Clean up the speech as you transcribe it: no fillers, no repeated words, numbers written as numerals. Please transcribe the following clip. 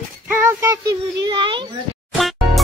Hello, Kathy.